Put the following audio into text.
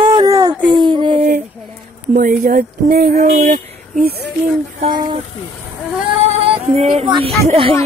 তীরে মই যত্নে গোড়া।